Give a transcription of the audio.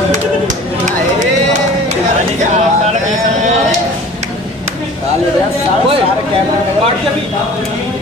सारे कैमरा।